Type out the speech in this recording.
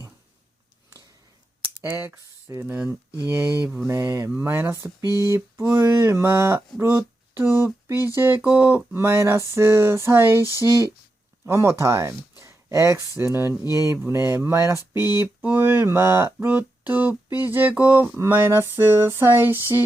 X는 2a분의 마이너스 b 뿔마 루트 b제곱 마이너스 4ac. One more time. X는 2a분의 마이너스 b 뿔마 루트 b제곱 마이너스 4ac.